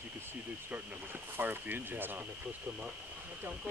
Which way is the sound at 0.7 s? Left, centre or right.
Right.